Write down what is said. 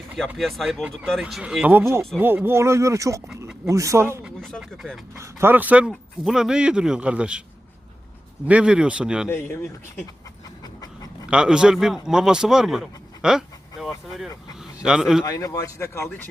Yapıya sahip oldukları için eğitim Ama çok zor. bu ona göre çok uysal. Uysal, uysal köpeğim. Tarık, sen buna ne yediriyorsun kardeş? Ne veriyorsun yani? Ne yemiyor ki? Ha, özel bir maması var mı? Veriyorum. He? Ne varsa veriyorum. Yani Aynı bahçede kaldığı için.